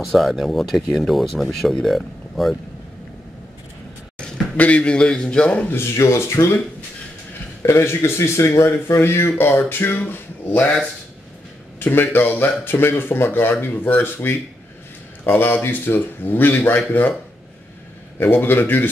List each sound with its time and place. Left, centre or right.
0.0 s speech: centre
4.6 s a man's voice: left
5.9 s speech: left
7.6 s a man's voice: left
11.8 s speech: left
18.2 s speech: left